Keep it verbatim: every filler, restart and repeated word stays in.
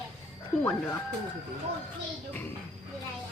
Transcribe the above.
หวนเหรอ พูดพี่อยู่อยู่ไหน.